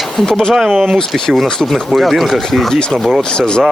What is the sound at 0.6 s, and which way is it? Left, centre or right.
Speech, centre.